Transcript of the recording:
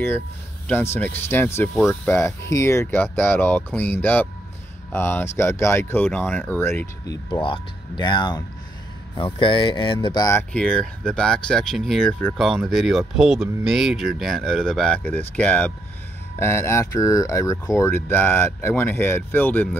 Here, done some extensive work back here, got that all cleaned up. It's got a guide coat on it ready to be blocked down. Okay, and the back here, the back section here, if you recall in the video, I pulled a major dent out of the back of this cab. And after I recorded that, I went ahead, filled in the